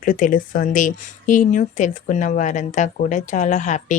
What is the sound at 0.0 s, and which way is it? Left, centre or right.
Speech, left.